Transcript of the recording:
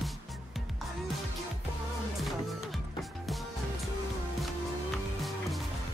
Power.